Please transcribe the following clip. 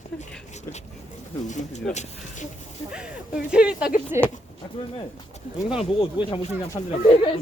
웃음소리나. 재밌다, 그치? 아, 그러면 영상을 보고 누가 잘못인지 한번 판단해.